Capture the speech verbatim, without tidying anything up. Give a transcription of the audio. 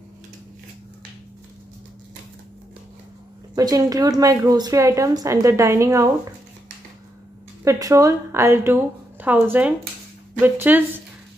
which include my grocery items and the dining out. Petrol, I'll do thousand, which is